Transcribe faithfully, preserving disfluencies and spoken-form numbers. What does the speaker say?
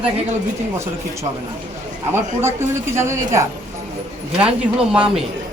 দেখা গেল দুই তিন বছরে কিচ্ছু হবে না। আমার প্রোডাক্ট হলো কি জানেন, এটা গ্যারান্টি হলো মামে।